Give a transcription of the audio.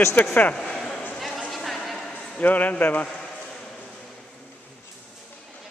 Néztek fel? Jó, rendben van.